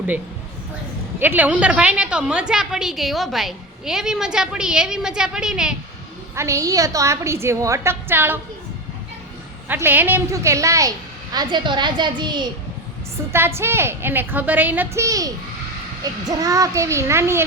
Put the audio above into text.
ઉડે. એટલે ઉંદરભાઈને તો મજા પડી ગઈ હો ભાઈ, એવી મજા પડી, એવી મજા પડી ને. અને એ હતો આપણી જેવો અટકચાળો, એટલે એને એમ થયું કે લાય, આજે તો રાજાજી સૂતા છે, એને ખબર નથી, એક જરાક એવી નાની.